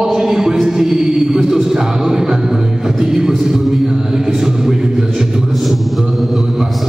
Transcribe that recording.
Oggi di questo scalo rimangono attivi questi due binari che sono quelli della cintura sud, dove passa